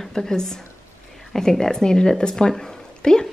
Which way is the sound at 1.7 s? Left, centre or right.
Left.